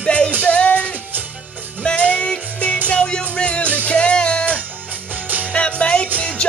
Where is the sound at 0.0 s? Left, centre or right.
Left.